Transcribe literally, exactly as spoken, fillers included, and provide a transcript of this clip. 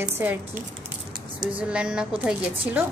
গেছে আর কি, সুইজারল্যান্ড না কোথায় গেছিল।